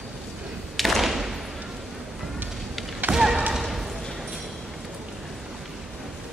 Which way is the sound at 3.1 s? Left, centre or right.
Right.